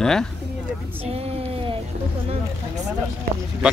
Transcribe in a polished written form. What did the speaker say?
É? É, qual que é o nome?